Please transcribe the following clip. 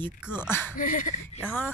一个，然后。